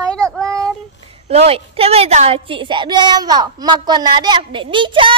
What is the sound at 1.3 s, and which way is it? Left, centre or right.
A woman's voice, right.